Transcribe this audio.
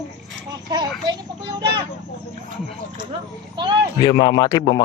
Yung mga matik.